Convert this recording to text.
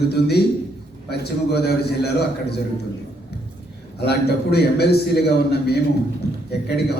జరుగుతుంది, పశ్చిమ గోదావరి జిల్లాలో అక్కడ జరుగుతుంది. అలాంటప్పుడు ఎమ్మెల్సీలుగా ఉన్న మేము ఎక్కడికి?